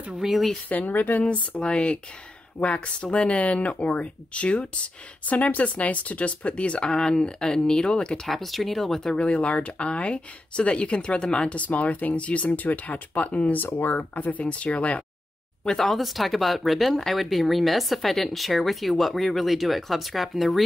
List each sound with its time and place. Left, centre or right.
0.2 s speech: centre
0.7 s speech: left
1.6 s speech: left
5.2 s speech: left
8.3 s speech: centre
9.2 s speech: left
11.3 s speech: left
13.6 s speech: left
13.9 s speech: left
15.8 s speech: centre